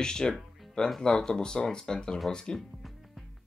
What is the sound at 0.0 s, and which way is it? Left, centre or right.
Speech, centre.